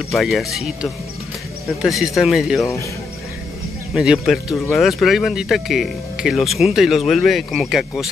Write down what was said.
El payasito. Estas sí están medio perturbadas, pero hay bandita que los junta y los vuelve como que a